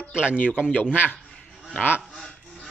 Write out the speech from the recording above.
Rất là nhiều công dụng ha. Đó.